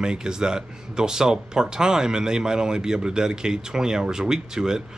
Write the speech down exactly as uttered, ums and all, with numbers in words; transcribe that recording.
Make is that they'll sell part-time and they might only be able to dedicate twenty hours a week to it.